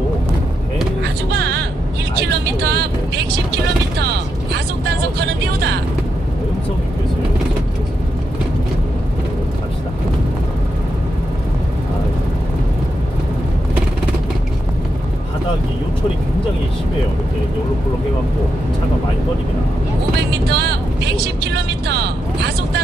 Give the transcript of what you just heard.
아주방 1km 앞 110km 과속 단속하는 데오다. 음성휴게소예요. 음성휴게소. 갑시다. 바닥이 요철이 굉장히 심해요. 이렇게 올록볼록 해갖고 차가 많이 떨립니다. 500m 앞 110km 과속.